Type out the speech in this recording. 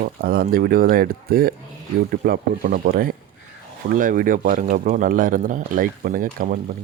அதான் அந்த வீடியோ தான் எடுத்து யூடியூப்பில் அப்லோட் பண்ண போகிறேன். ஃபுல்லாக வீடியோ பாருங்கள் ப்ரோ. நல்லா இருந்ததுன்னா லைக் பண்ணுங்கள், கமெண்ட் பண்ணுங்கள்.